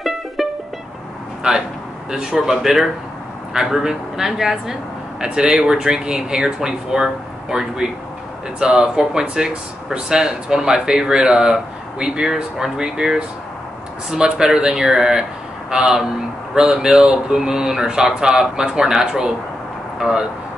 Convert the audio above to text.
Hi, this is Short But Bitter. I'm Ruben. And I'm Jasmine. And today we're drinking Hangar 24 Orange Wheat. It's 4.6%. It's one of my favorite wheat beers, orange wheat beers. This is much better than your run-of-the-mill Blue Moon or Shock Top. Much more natural.